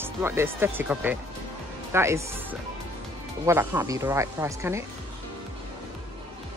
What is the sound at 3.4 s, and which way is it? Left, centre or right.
Speech, centre.